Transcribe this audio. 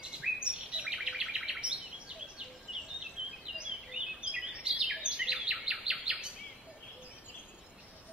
(no speech)